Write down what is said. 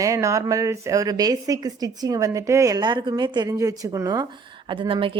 Normal ஒரு basic stitching வந்துட்டு எல்லாருக்குமே தெரிஞ்சு வச்சுக்கணும். அது நமக்கு.